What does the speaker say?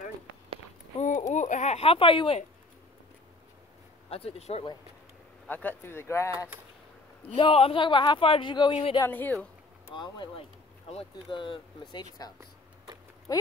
How far you went? I took the short way. I cut through the grass. No, I'm talking about how far did you go when you went down the hill? Oh, I went through the Mercedes house.